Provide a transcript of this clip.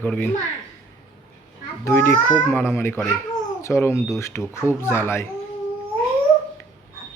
করবেন। দুইটি খুব মারামারি করে, চরম দুষ্টু, খুব জ্বালায়।